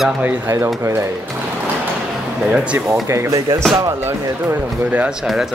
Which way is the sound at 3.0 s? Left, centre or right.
Right.